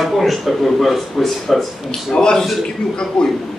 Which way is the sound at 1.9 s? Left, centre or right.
Centre.